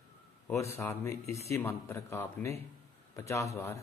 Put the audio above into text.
और साथ में इसी मंत्र का आपने 50 बार।